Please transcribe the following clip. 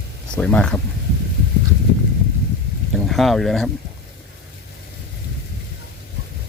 สวยมากครับ ยังห้าวอยู่เลยนะครับ